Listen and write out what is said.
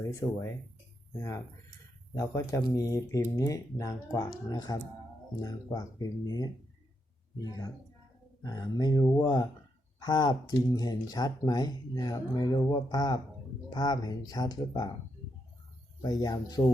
สวยๆ นะครับ เราก็จะมีพิมพ์นี้นางกวักนะครับ นางกวักพิมพ์นี้ นี่ครับ ไม่รู้ว่า ภาพจริงเห็นชัดไหมนะครับ ไม่รู้ว่าภาพเห็นชัดหรือเปล่า พยายามซู